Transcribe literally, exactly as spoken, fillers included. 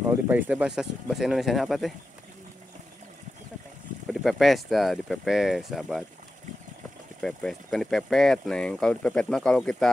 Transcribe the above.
Kalau dipais teh bahasa bahasa Indonesianya apa teh? Dipepes. Oh, dipepes dah, dipepes, sahabat. Dipepes, bukan dipepet, Neng. Kalau dipepet mah kalau kita.